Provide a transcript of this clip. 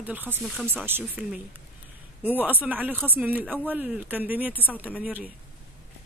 الخصم 25%، وهو أصلا عليه خصم من الأول كان ب189 ريال.